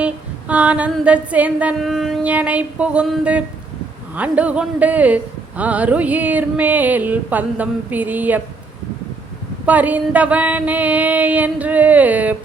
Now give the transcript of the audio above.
ஆனந்த சேந்தன் எனை புகுந்து ஆண்டு கொண்டு ஆருயிர் மேல் பந்தம் பிரிய பரிந்தவனே என்று.